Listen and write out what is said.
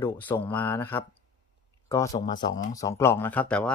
ดุส่งมานะครับ ก็ส่งมา2กล่องนะครับ แต่ว่า